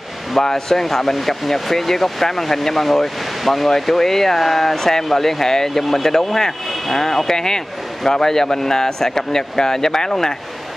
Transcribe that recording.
Và số điện thoại mình cập nhật phía dưới góc trái màn hình nha mọi người. Mọi người chú ý xem và liên hệ giùm mình cho đúng ha. Ok ha. Rồi bây giờ mình sẽ cập nhật giá bán luôn nè.